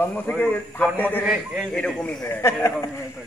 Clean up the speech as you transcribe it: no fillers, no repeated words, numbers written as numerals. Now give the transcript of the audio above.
জন্ম থেকে এরকমই হয়ে আছে। এরকমই হয়ে থাকে।